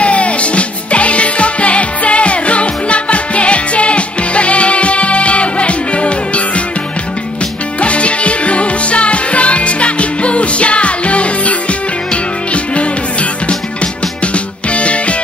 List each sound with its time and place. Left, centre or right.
0.0 s music: left
7.8 s music: left
14.2 s music: left